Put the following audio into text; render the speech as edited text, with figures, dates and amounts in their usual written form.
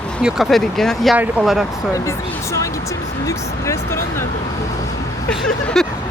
Yok, kafe değil, genel yer olarak söylüyorum. Bizim şu an gideceğimiz lüks restoran nerede?